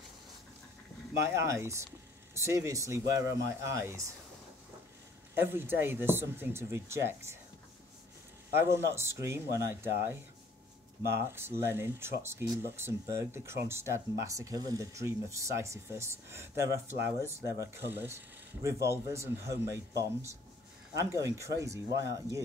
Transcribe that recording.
My eyes. Seriously, where are my eyes? Every day there's something to reject. I will not scream when I die. Marx, Lenin, Trotsky, Luxemburg, the Kronstadt massacre and the dream of Sisyphus. There are flowers, there are colours, revolvers and homemade bombs. I'm going crazy, why aren't you?